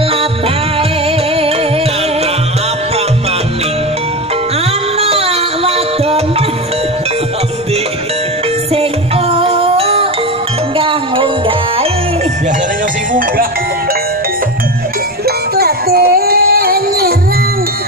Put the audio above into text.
Labae. Apa maning? Anak wadon Endi? Sing unggah-unggahi. Biasanya nyong sing munggah. Klate nyerang.